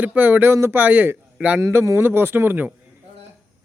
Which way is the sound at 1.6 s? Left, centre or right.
Right.